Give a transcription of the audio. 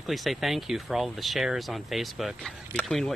Say thank you for all of the shares on Facebook. Between what